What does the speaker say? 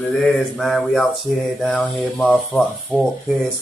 It is, man. We out here, down here, motherfucking Fort Pierce,